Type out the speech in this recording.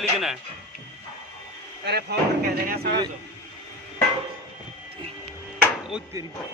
लिखना है। अरे फोन कर कह देना सारा। ओ तेरी।